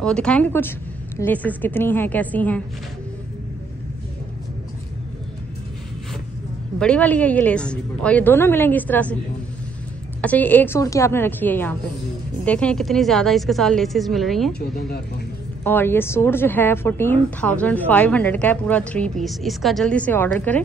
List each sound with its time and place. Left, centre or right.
0.0 s a woman's voice: centre
6.8 s a woman's voice: centre
10.2 s a woman's voice: centre
14.5 s speech: left
15.6 s a woman's voice: centre